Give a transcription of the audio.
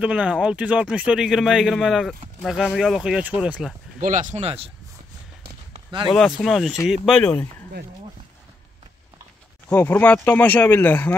Bilan 664 20 20 raqamiga aloqaga chiqaverasizlar. Bolasi xunachi. Bolasi xunojinchi, bayloning. Xo'p, hurmatli tomoshabinlar.